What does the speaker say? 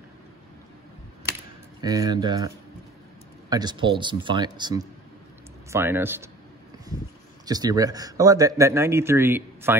And I just pulled some finest. Just the, I love that 93